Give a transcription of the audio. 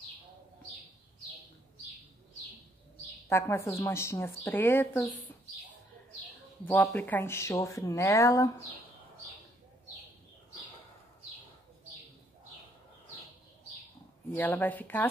Tá com essas manchinhas pretas. Vou aplicar enxofre nela. E ela vai ficar